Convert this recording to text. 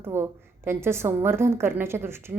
त्यांचं संवर्धन करण्याच्या दृष्टीने.